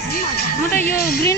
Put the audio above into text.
म त यो ग्रिन।